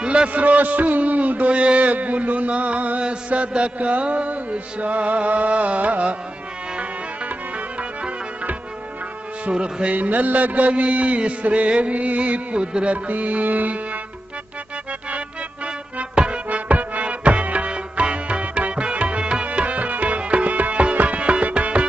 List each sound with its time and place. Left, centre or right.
0.0 s a sound: right
0.3 s mantra: right
9.5 s a sound: right
9.9 s mantra: right
13.1 s music: right
15.0 s music: right
19.4 s music: right